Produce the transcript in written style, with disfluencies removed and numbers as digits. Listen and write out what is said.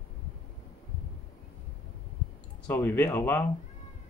So we wait a while.